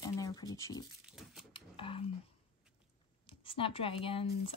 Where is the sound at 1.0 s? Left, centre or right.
Centre.